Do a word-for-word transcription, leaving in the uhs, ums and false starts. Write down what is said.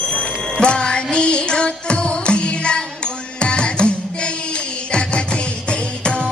വാനിലൊത്തു വിളങ്ങുന്ന.